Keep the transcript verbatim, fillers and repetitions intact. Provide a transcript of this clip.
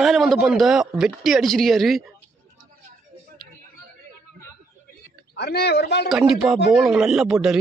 மேலே வந்த பந்தை வெட்டி அடிச்சிருக்காரு. கண்டிப்பாக போலம் நல்லா போட்டார்.